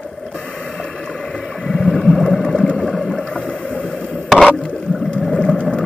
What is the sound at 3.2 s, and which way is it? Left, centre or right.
Boat, left.